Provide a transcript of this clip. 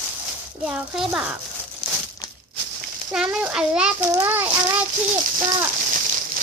เดี๋ยวค่อยบอก นะมาดูอันแรกกันเลย อันแรกที่หยิบก็